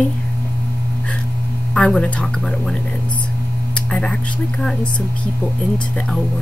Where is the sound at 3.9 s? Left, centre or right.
Centre.